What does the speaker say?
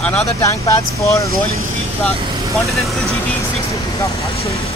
Another tank pads for Royal Enfield Continental GT 650. Come, I'll show you.